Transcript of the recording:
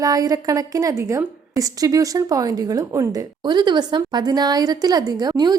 പതിനായിരക്കണക്കിനധികം distribution പോയിന്റുകളും ഉണ്ട്. ഒരു ദിവസം 10,000-ത്തിലധികം ന്യൂ